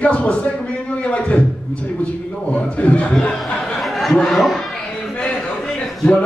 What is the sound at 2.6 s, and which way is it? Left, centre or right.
Speech, left.